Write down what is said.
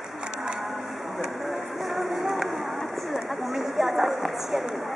我们一定要找一个签名。